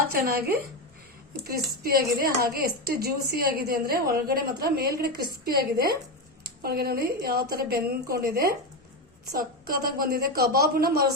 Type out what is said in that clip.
ಚೆನ್ನಾಗಿ ಕ್ರಿಸ್ಪಿಯಾಗಿದೆ. ಹಾಗೆ ಎಷ್ಟು ಜ್ಯೂಸಿ ಆಗಿದೆ ಅಂದರೆ ಒಳಗಡೆ ಮಾತ್ರ, ಮೇಲ್ಗಡೆ ಕ್ರಿಸ್ಪಿ ಆಗಿದೆ, ಒಳಗಡೆ ನೋಡಿ ಯಾವ ಥರ ಬೆಂದ್ಕೊಂಡಿದೆ. ಸಖತ್ತಾಗಿ ಬಂದಿದೆ. ಕಬಾಬುನ.